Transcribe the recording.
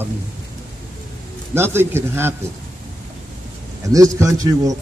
Nothing can happen. And this country will